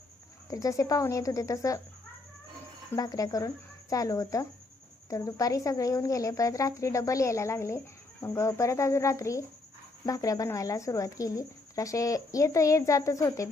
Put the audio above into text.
तर जसे पाहुणे येत होते तसं भाकऱ्या करून चालू होतं. तर दुपारी सगळे येऊन गेले, परत रात्री डबल यायला लागले. मग परत अजून रात्री भाकऱ्या बनवायला सुरुवात केली. तर असे येत येत जातच होते.